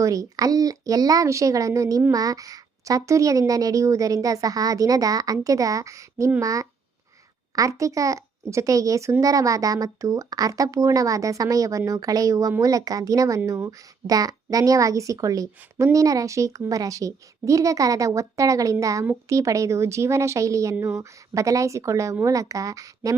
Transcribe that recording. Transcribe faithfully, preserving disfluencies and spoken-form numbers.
ತೋರಿ. ಅಲ್ಲಿ ಎಲ್ಲ ವಿಷಯಗಳನ್ನು ನಿಮ್ಮ ಚಾತುರ್ಯದಿಂದ ನಡೆಯುವುದರಿಂದ ಸಹ ದಿನದ ಅಂತ್ಯದ ನಿಮ್ಮ ಆರ್ಥಿಕ ಜೊತೆಗೆ ಸುಂದರವಾದ ಮತ್ತು ಅರ್ಥಪೂರ್ಣವಾದ ಸಮಯವನ್ನು ಕಳೆಯುವ ಮೂಲಕ ದಿನವನ್ನು ದ ಧನ್ಯವಾಗಿಸಿಕೊಳ್ಳಿ. ಮುಂದಿನ ರಾಶಿ ಕುಂಭರಾಶಿ. ದೀರ್ಘಕಾಲದ ಒತ್ತಡಗಳಿಂದ ಮುಕ್ತಿ ಪಡೆದು ಜೀವನ ಶೈಲಿಯನ್ನು ಬದಲಾಯಿಸಿಕೊಳ್ಳುವ ಮೂಲಕ.